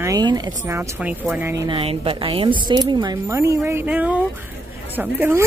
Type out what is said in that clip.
It's now $24.99, but I am saving my money right now, so I'm gonna